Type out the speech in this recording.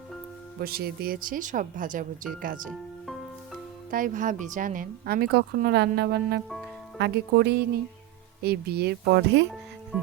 বসিয়ে দিয়েছি সব ভাজাভুজির কাজে। তাই ভাবি জানেন, আমি কখনো রান্না বান্না আগে করিনি, এই বিয়ের পরে।